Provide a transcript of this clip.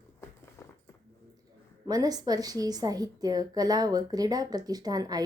मनस्पर्शी साहित्य, कला व क्रीडा प्रतिष्ठान.